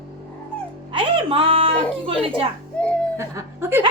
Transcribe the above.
আরে মা, কি করলি যা।